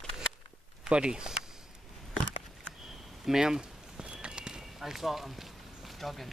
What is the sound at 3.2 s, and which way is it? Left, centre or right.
Speech, centre.